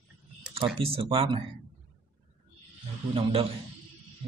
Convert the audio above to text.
CoinPiSwap này. Vui lòng đợi.